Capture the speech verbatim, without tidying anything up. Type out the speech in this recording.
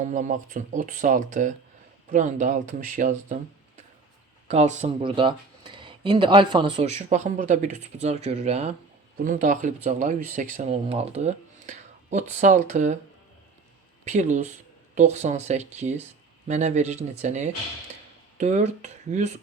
Tamamlamaq üçün otuz altı. Buranı da altmış yazdım. Qalsın burada. İndi alfanı soruşur. Baxın, burada bir üçbucaq görürəm. Bunun daxili bucaqları yüz səksən olmalıdır. otuz altı plus doxsan səkkiz mənə verir neçəni? dörd yüz.